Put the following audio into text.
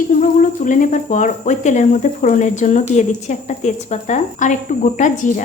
কুমড়োগুলো তুলে নেবার পর ওই তেলের মধ্যে ফোড়নের জন্য দিয়ে দিচ্ছি একটা তেজপাতা আর একটু গোটা জিরা।